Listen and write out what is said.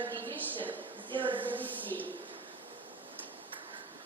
Вещи сделать для детей.